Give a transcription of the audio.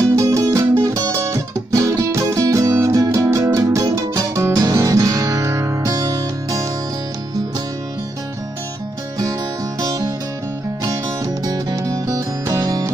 (no speech)